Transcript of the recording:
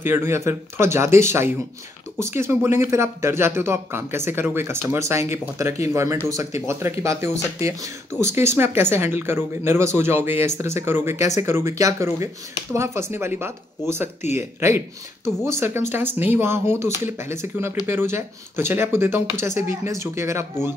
Feared हूँ या फिर थोड़ा ज़्यादा शाई हूँ, तो उस केस में बोलेंगे फिर आप डर जाते हो तो आप काम कैसे करोगे, कस्टमर्स आएंगे, बहुत तरह की इन्वायरमेंट हो सकती है, बहुत तरह की बातें हो सकती है, तो उस केस में आप कैसे हैंडल करोगे, नर्वस हो जाओगे या इस तरह से करोगे, कैसे करोगे, क्या करोगे, तो वहाँ फंसने वाली बात हो सकती है, राइट। तो वो सर्कमस्टेंस नहीं वहाँ हो तो उसके लिए पहले से क्यों ना प्रिपेयर हो जाए। तो चलिए आपको देता हूँ कुछ ऐसे वीकनेस जो कि अगर आप बोलते